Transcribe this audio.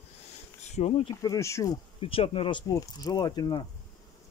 Все, ну теперь ищу печатный расплод, желательно.